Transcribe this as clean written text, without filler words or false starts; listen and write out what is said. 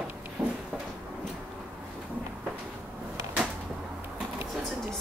So to this.